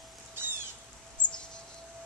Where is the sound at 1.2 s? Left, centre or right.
Left.